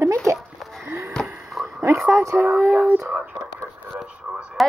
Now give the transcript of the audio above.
To make it. I'm excited.